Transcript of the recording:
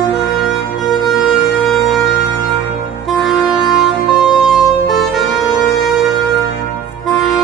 (no speech)